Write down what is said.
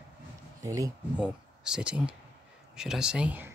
Lily, or sitting, should I say.